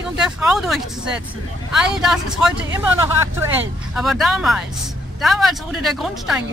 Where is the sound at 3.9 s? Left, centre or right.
Centre.